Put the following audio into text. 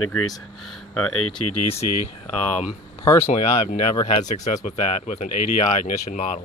Degrees ATDC. Personally, I have never had success with that with an ADI ignition model.